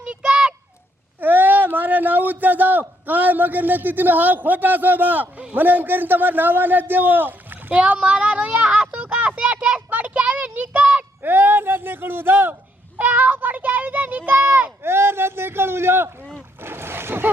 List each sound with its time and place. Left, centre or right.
0.0 s a sound: centre
1.2 s a man's voice: right
14.8 s a man's voice: right